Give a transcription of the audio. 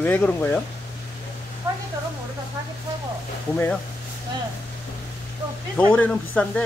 왜 그런 거예요? 사계절은 우리가 싸게 팔고. 봄에요? 네. 또 겨울에는 비싼데.